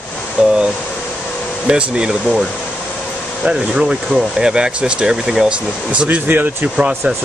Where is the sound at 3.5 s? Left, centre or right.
Centre.